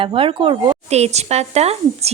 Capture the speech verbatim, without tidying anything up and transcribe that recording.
ব্যবহার করব তেজপাতা।